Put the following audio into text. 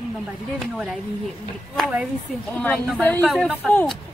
Number. Did they even know what I even hear? What I even say? Oh my, he's a fool.